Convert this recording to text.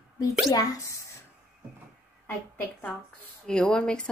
BTS, like TikToks. You want to make